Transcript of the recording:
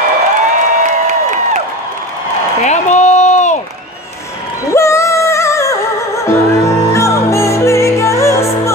¡Te amo! Wow, no me digas.